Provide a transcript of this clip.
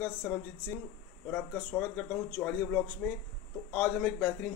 सरमजीत सिंह और आपका स्वागत करता हूँ चौहालिया ब्लॉग्स में। तो आज हम एक बेहतरीन